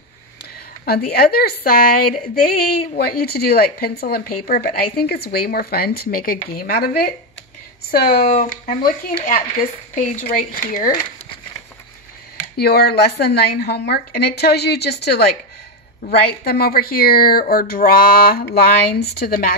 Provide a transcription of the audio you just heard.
On the other side, they want you to do like pencil and paper, but I think it's way more fun to make a game out of it. So I'm looking at this page right here, your lesson 9 homework, and it tells you just to like write them over here or draw lines to the